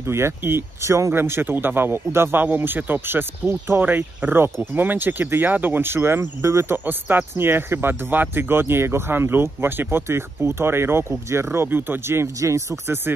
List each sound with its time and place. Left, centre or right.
0.0 s speech: right